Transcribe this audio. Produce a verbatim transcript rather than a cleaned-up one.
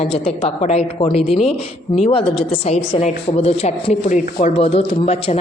ಜೊತೆಗೆ ಪಕೋಡ ಇಟ್ಕೊಂಡಿದ್ದೀನಿ. ನೀವು ಅದ್ರ ಜೊತೆ ಸೈಡ್ಸ್ ಏನೋ ಇಟ್ಕೊಬೋದು, ಚಟ್ನಿ ಪುಡಿ ಇಟ್ಕೊಳ್ಬೋದು, ತುಂಬ ಚೆನ್ನಾಗಿ.